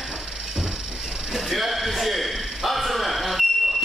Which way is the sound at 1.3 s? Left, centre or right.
Centre.